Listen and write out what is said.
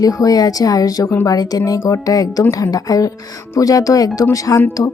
হয়ে আছে। আয়ুষ যখন বাড়িতে নেই ঘরটা একদম ঠান্ডা। পূজা তো একদম শান্ত।